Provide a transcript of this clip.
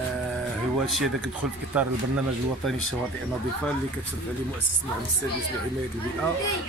هو الشيء هذا كيدخل في إطار البرنامج الوطني الشواطئ النظيفة اللي كتشرف عليه مؤسسة محمد السادس لحماية البيئة.